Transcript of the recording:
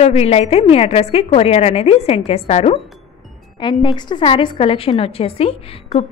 వీళ్ళైతే మీ అడ్రస్కి కొరియర్ అనేది సెండ్ చేస్తారు. And next saris collection వచ్చేసి.